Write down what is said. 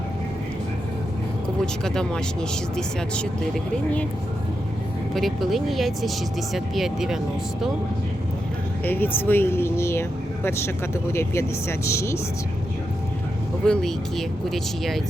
Квочка домашня 64 гривні. Перепелині яйця 65,90. Від своєї лінії перша категорія 56. Великі курячі яйця.